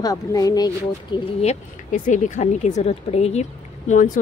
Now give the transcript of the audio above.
अब नए नए ग्रोथ के लिए इसे भी खाने की ज़रूरत पड़ेगी। मानसून।